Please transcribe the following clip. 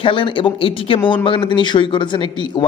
খেলেন এবং এটিকে মোহনবাগানে তিনি সই করেছেন একটি